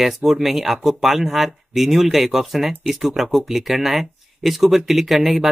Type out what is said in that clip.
Dashboard में ही आपको पालनहार रिन्यूअल का एक ऑप्शन है, इसके ऊपर आपको क्लिक करना है। इसके ऊपर क्लिक करने के बाद